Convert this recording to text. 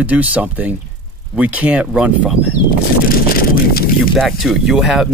Do something, we can't run from it. It's going to keep pulling you back to it. You'll have